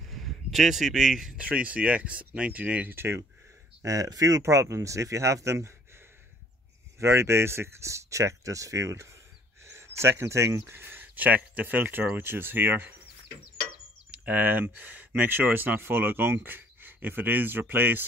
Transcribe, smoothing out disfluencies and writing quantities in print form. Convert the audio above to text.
JCB 3CX 1982. Fuel problems, if you have them, very basic, check this fuel. Second thing, check the filter, which is here. Make sure it's not full of gunk. If it is, replace.